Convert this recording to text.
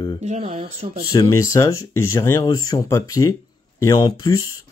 Déjà, on n'a rien reçu en papier. Ce message et j'ai rien reçu en papier. Et en plus,